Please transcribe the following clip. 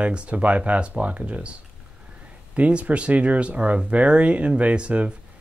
Legs to bypass blockages. These procedures are a very invasive